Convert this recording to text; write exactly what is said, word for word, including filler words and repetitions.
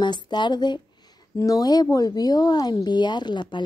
Más tarde, Noé volvió a enviar la palabra.